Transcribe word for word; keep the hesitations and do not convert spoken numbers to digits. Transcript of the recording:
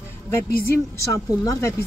Və bizim şampunlar və bizim